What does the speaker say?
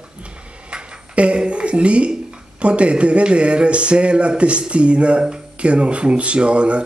E lì potete vedere se è la testina che non funziona.